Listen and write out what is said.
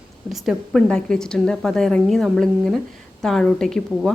ഒരു സ്റ്റെപ്പ് ഉണ്ടാക്കി വെച്ചിട്ടുണ്ട്. അപ്പോൾ അത് ഇറങ്ങി നമ്മളിങ്ങനെ താഴോട്ടേക്ക് പോവുക.